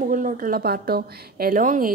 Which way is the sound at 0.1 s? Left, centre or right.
Right.